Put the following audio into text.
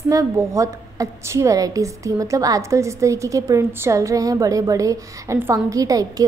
इसमें बहुत अच्छी वैरायटीज़ थी, मतलब आजकल जिस तरीके के प्रिंट्स चल रहे हैं बड़े बड़े and funky type के,